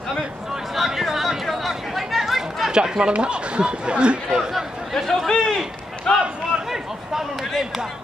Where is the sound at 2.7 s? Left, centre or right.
Centre.